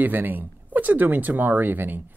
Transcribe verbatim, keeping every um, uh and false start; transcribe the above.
Evening? What you doing tomorrow evening?